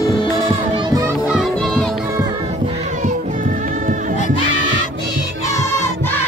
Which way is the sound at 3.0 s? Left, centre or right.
Right.